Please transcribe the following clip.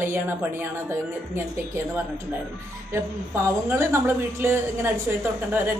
ചെയ്യണ പണിയാണ് അത് ഇങ്ങനത്തെയൊക്കെയെന്ന് പറഞ്ഞിട്ടുണ്ടായിരുന്നു. പാവങ്ങൾ നമ്മളെ വീട്ടിൽ ഇങ്ങനെ അടിച്ചു വാരി തുടക്കേണ്ടവർ.